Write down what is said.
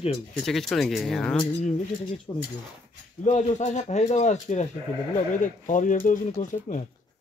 Keldi. Kecha kechqurun kelgan, ha? Meni uyimga kecha kechqurun keldi. Iloji bo'lsa, shu yoqqa haydab yuborish kerak shekilli. Bular bu yerda tor yerda o'zini ko'rsatmayapti.